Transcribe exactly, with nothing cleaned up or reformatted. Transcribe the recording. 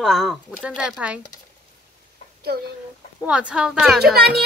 我正在拍。哇，超大的！